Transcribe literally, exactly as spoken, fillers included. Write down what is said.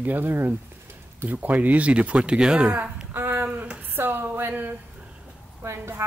Together, and it was quite easy to put together. Yeah. Um, so when when.